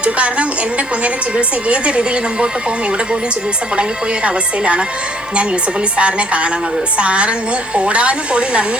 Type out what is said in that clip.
കാരണം എന്റെ കുഞ്ഞിന്റെ ചികിത്സ ഏത് രീതിയിൽ മുമ്പോട്ട് പോകും, ഇവിടെ പോലും ചികിത്സ മുടങ്ങിപ്പോയ ഒരു അവസ്ഥയിലാണ് ഞാൻ യൂസഫ് അലി സാറിനെ കാണുന്നത്. സാറിന് കോടാനുകോടി നന്ദി.